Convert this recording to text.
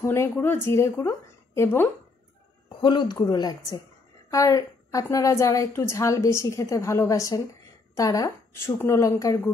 ধনে গুঁড়ো, জিরে গুঁড়ো এবং হলুদ গুঁড়ো লাগছে। আর আপনারা যারা একটু ঝাল বেশি খেতে ভালোবাসেন তারা শুকনো লঙ্কার গুঁড়ো।